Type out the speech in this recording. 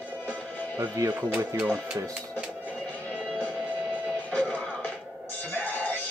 a vehicle with your own fists.